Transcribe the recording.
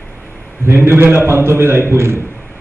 2019 అయిపోయింది.